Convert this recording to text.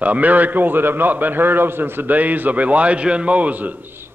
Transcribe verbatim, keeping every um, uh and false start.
Uh, miracles that have not been heard of since the days of Elijah and Moses.